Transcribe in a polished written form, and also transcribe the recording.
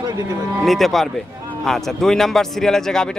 নিতে পারবে। আচ্ছা, 2 নাম্বার সিরিয়ালে যে গাভীটা।